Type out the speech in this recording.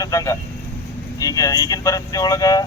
ಇದ್ದಂಗ. ಈಗ ಈಗಿನ ಪರಿಸ್ಥಿತಿ ಒಳಗ.